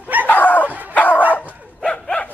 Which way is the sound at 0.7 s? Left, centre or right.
Right.